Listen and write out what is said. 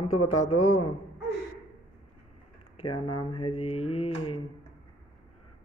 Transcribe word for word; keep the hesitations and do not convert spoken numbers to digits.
तो बता दो, क्या नाम है जी?